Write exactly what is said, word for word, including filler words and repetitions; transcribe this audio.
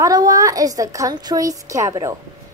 Ottawa is the country's capital.